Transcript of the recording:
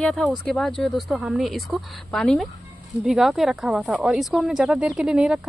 था। उसके बाद जो है दोस्तों हमने इसको पानी में भिगा के रखा हुआ था और इसको हमने ज़्यादा देर के लिए नहीं रखा।